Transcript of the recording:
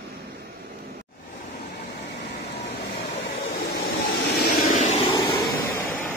(no speech)